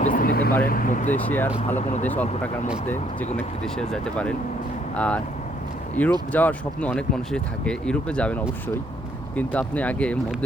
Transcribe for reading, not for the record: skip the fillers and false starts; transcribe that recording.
বেছে নিতে পারেন। মধ্য এশিয়ার ভালো কোনো দেশ অল্প টাকার মধ্যে যে কোনো একটি দেশে যেতে পারেন। আর ইউরোপ যাওয়ার স্বপ্ন অনেক মানুষেরই থাকে, ইউরোপে যাবেন অবশ্যই, কিন্তু আপনি আগে মধ্য